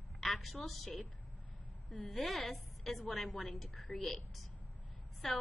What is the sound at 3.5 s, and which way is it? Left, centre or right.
A woman's voice, centre.